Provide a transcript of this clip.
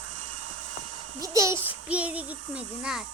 Bir değişik bir yere gitmedin ha.